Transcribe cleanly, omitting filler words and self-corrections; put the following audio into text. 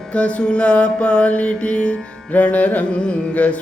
కసులా పాలిటి రణరంగ.